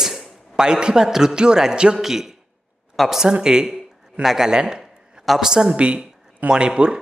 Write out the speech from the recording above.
ପାଇଥିବା ତୃତୀୟ ରାଜ୍ୟ କିଏ? Option A Nagaland, option B Manipur.